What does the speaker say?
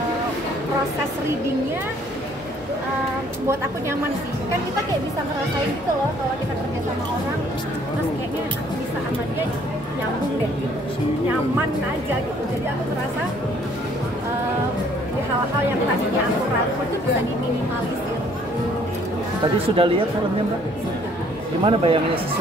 Proses readingnya buat aku nyaman sih. Kan kita kayak bisa ngerasain gitu loh kalau kita kerja sama orang, terus kayaknya aku bisa sama dia nyambung deh, nyaman aja gitu. Jadi aku ngerasa hal-hal yang tadinya aku ragu itu bisa diminimalisir. Tadi sudah lihat filmnya, Mbak? Gimana bayangannya?